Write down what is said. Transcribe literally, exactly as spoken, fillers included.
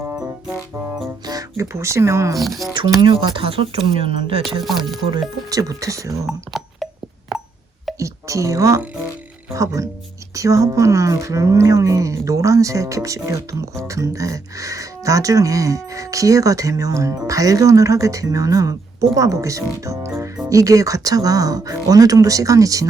여기 보시면 종류가 다섯 종류였는데 제가 이거를 뽑지 못했어요. 이티와 화분. 이티와 화분은 분명히 노란색 캡슐이었던 것 같은데 나중에 기회가 되면 발견을 하게 되면은 뽑아보겠습니다. 이게 가차가 어느 정도 시간이 지나.